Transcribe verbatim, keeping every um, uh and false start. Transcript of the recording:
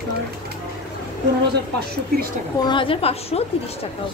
পনেরো হাজার পাঁচশো তিরিশ টাকা। পনেরো হাজার পাঁচশো তিরিশ টাকা।